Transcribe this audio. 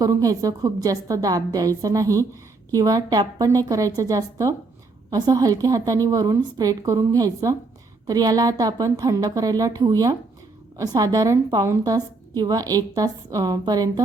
करून घ्यायचं. खूप जास्त दाब द्यायचा नाही किंवा टॅप पण नाही करायचं जास्त, असं हलक्या हाताने वरून स्प्रेड करून घ्यायचं. तर याला आता आपण थंड करायला ठेवूया साधारण पाऊण तास किंवा 1 तास पर्यंत.